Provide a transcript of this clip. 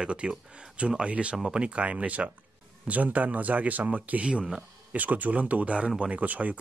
थियो, जुन अहिलेसम्म पनि कायम नै छ। जनता नजागेसम्म केही हुन्न, यसको ज्वलन्त उदाहरण बनेको छ यो।